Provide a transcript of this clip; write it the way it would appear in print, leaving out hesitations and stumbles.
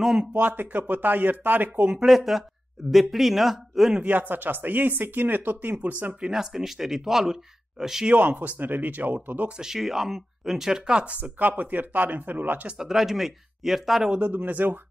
Om poate căpăta iertare completă, deplină în viața aceasta. Ei se chinuie tot timpul să împlinească niște ritualuri. Și eu am fost în religia ortodoxă și am încercat să capăt iertare în felul acesta. Dragii mei, iertarea o dă Dumnezeu.